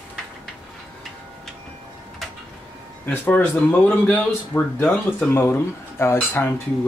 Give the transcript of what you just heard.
And as far as the modem goes, we're done with the modem. It's time to